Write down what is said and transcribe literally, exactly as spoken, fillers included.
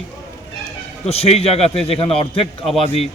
তো সেই জায়গাতে যেখানে অর্ধেক আবাদি।